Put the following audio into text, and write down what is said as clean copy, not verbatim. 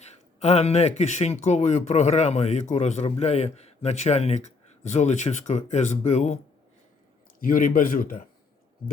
А не кишеньковою програмою, яку розробляє начальник Золочівського СБУ Юрій Базюта.